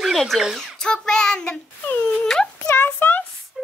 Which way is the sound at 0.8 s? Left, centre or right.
Centre.